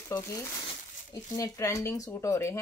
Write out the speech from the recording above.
तो की इतने ट्रेंडिंग सूट हो रहे हैं।